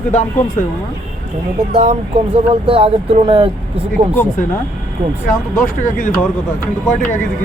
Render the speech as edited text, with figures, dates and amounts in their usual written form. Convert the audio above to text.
দাম কমছে মামা? টমেটোর দাম কমছে বলতে আগের তুলনায় কিছু কমছে। কমছে না? কমছে। এখন তো 10 টাকা কেজি হওয়ার কথা, কিন্তু কয় টাকা কেজি?